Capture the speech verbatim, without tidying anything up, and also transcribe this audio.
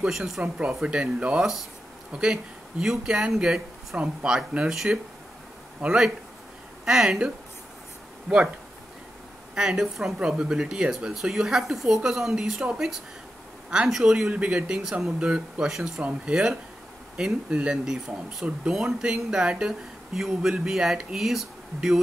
Questions from profit and loss. Okay, you can get from partnership, all right, and what, and from probability as well. So you have to focus on these topics. I'm sure you will be getting some of the questions from here in lengthy form. So don't think that you will be at ease during.